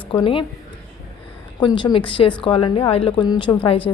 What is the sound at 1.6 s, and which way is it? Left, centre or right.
A woman's voice, centre.